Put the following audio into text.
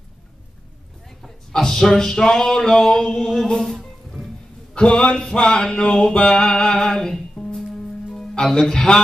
I searched all over, couldn't find nobody. I looked high.